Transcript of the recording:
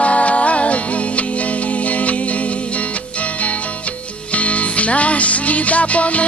Знаш ли да понэ